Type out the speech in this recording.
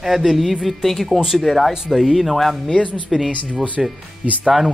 É delivery, tem que considerar isso daí, não é a mesma experiência de você estar num